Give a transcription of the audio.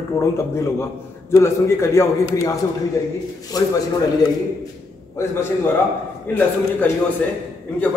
टुकड़ों में तब्दील होगा। जो लहसुन की कलियाँ होगी फिर यहाँ से उठाई जाएगी और इस मशीन में डाली जाएगी और इस मशीन द्वारा इन लहसुन की कलियों से इनके ऊपर।